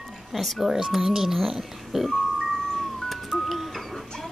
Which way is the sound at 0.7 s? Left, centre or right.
Centre.